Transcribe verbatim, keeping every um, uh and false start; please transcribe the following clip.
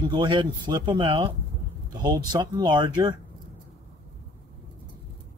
Can go ahead and flip them out to hold something larger.